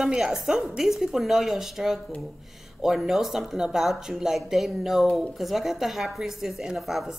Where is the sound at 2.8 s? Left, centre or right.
Centre.